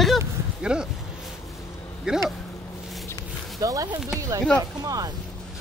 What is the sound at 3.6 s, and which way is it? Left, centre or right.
Speech, right.